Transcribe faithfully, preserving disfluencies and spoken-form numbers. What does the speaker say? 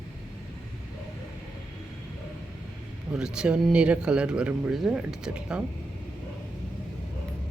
ஒரு செந்நிற கலர் வரும் பொழுது எடுத்துடலாம்.